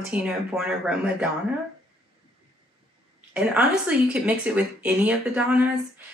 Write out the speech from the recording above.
Valentino Bornaroma Donna. And honestly, you could mix it with any of the Donnas.